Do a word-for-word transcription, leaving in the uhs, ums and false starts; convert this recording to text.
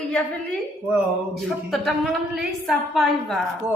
ইয়া ফেলি। কও দেখি। সত্যটা মানলেই চাপাইবা।